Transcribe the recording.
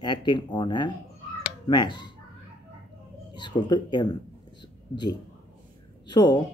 Acting on a mass is equal to mg. So